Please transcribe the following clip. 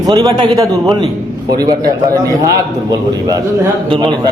পরিবারটা কিতা দুর্বল নি? পরিবারটা একবারে নেহাত দুর্বল পরিবার। দুর্বল। মানে।